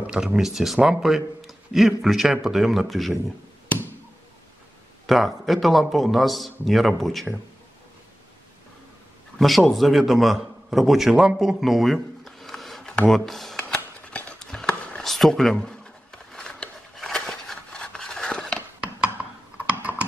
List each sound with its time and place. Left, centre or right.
0.0 s speech: centre
5.0 s speech: centre
9.4 s a man's voice: centre
14.0 s a sound: centre
15.5 s a sound: centre
18.8 s computer keyboard: centre